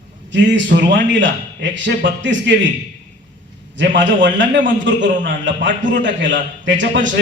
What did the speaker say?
की सुरवाणीला 132 kV जे माझ्या वडिलांनी मंजूर करून आणलं, पाठपुरवठा केला, त्याच्या पण श्रेय.